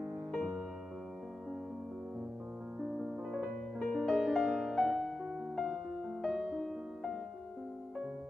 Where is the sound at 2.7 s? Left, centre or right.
Centre.